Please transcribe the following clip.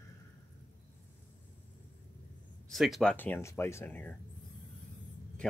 6 by 10 space in here.